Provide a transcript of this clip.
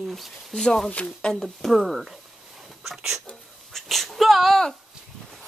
Zombie and the bird. Ah!